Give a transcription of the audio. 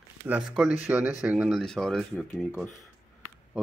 Las colisiones en analizadores bioquímicos.